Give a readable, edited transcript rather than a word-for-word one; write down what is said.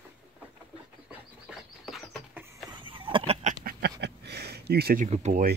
You such a good boy.